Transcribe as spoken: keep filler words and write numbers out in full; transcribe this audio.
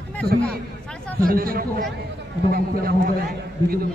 सभी सदस्यों को एवं मुखिया महोदय।